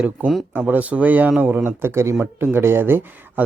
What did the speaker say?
இருக்கும். அவ்வளோ சுவையான ஒரு நத்தக்கறி மட்டும் கிடையாது.